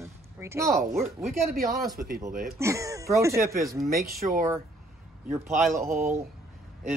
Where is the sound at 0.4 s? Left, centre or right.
Centre.